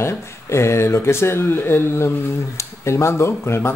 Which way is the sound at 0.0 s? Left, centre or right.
Left.